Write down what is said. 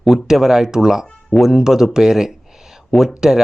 ഉറ്റവരായിട്ടുള്ള 9 പേരെ ഒറ്റ.